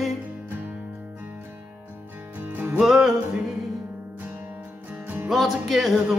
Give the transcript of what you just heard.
Worthy, altogether.